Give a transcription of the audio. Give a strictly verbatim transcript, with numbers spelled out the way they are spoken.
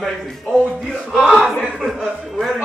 Amazing. Oh dear. Ah, where.